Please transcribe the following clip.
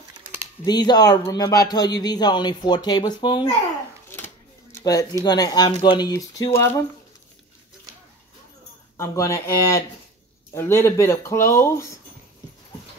These are, remember I told you these are only 4 tablespoons, but I'm going to use 2 of them. I'm going to add a little bit of cloves.